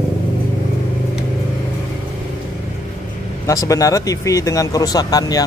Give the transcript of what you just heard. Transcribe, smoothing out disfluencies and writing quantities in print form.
Nah, sebenarnya TV dengan kerusakan yang